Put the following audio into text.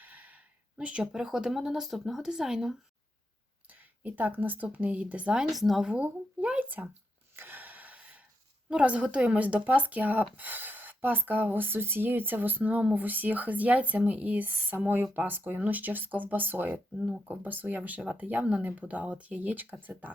Ну що, переходимо до наступного дизайну. І так, наступний дизайн знову яйця. Ну, раз готуємось до Пасхи, а Пасха асоціюється в основному в усіх з яйцями і з самою Паскою. Ну, ще з ковбасою. Ну, ковбасу я вишивати явно не буду, а от яєчка — це так.